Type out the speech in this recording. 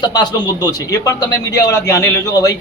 તપાસનો મુદ્દો છે, એ પણ તમે મીડિયાવાળા ધ્યાને લેજો કે ભાઈ.